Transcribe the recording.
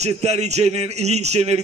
Gettare gli inceneritori.